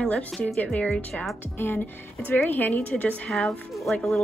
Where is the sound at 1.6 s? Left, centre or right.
Left.